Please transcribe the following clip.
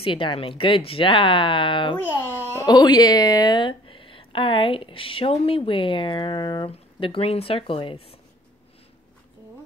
See a diamond. Good job. Oh, yeah. Oh, yeah. All right. Show me where the green circle is.